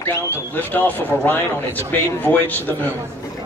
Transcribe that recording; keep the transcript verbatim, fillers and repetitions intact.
Down to liftoff of Orion on its maiden voyage to the moon.